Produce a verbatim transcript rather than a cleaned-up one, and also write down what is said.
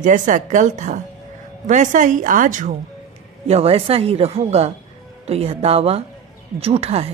जैसा कल था वैसा ही आज हूँ या वैसा ही रहूंगा, तो यह दावा झूठा है।